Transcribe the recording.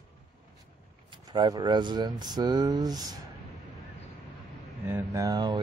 Private residences. And now